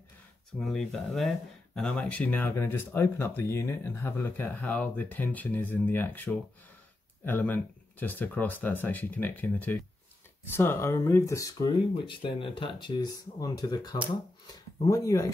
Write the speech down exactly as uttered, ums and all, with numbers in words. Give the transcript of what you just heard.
So I'm gonna leave that there, and I'm actually now gonna just open up the unit and have a look at how the tension is in the actual element just across that's actually connecting the two. So I removed the screw, which then attaches onto the cover, and what you actually